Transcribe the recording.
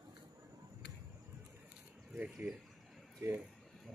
देखिए ये।